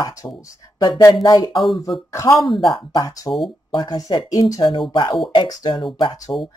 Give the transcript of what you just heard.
Battles, but then they overcome that battle. Like I said, internal battle, external battle.